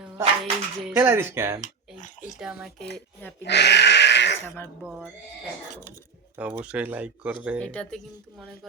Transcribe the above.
এই যে ফেলাই দিস কেন? এটা আমাকে happy new year gift করেছে আমার বর, দেখো। তো অবশ্যই লাইক করবে। এটাতে কিন্তু মনে।